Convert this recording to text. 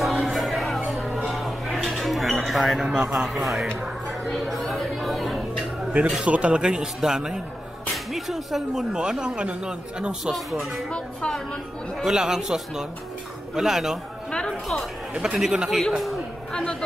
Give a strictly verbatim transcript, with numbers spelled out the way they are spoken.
Hanap tayo ng makakain. Pero gusto ko talaga yung isda na yun. Miss, yung salmon mo, ano ang ano nun? Anong sauce nun? Smoked salmon po. Wala kang sauce nun? Wala ano? Meron po. Eh, ba't hindi ko nakita? Yung ano.